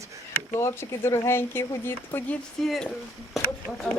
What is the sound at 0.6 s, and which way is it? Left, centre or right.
Speech, left.